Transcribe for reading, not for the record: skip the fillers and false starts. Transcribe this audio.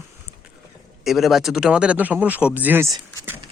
এবারে বাচ্চা দুটো আমাদের একদম সম্পূর্ণ সবজি হয়েছে।